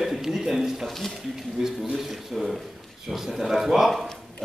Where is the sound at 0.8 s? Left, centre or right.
Centre.